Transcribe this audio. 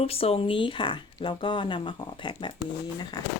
รูปทรงนี้ค่ะ แล้วก็นำมาห่อแพ็คแบบนี้นะคะ